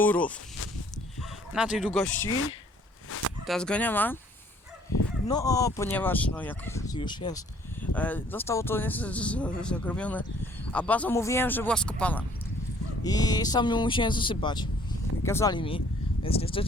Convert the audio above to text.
Rów. Na tej długości. Teraz go nie ma. No, ponieważ, no jak już jest. Zostało to niestety zagrobione. A baza mówiłem, że była skopana. I sam ją musiałem zasypać. Kazali mi, więc niestety.